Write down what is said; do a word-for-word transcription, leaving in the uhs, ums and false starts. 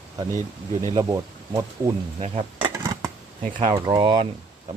ตอนนี้อยู่ในระบบหมดอุ่นนะครับ ให้ข้าวร้อน